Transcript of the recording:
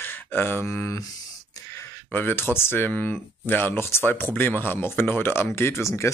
Weil wir trotzdem ja noch zwei Probleme haben, auch wenn der heute Abend geht. Wir sind